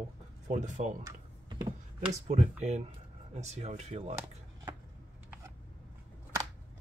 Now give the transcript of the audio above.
For the phone. Let's put it in and see how it feels like.